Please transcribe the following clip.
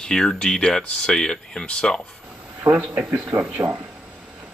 Hear Deedat say it himself. First Epistle of John.